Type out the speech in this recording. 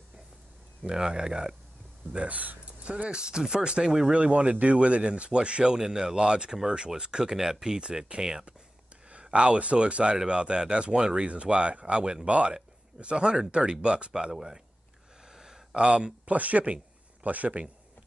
Now I got this. So next, the first thing we really want to do with it, and it's what's shown in the Lodge commercial, is cooking that pizza at camp. I was so excited about that. That's one of the reasons why I went and bought it. It's 130 bucks, by the way. Plus shipping. Plus shipping.